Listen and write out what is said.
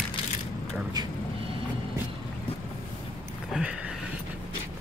Garbage.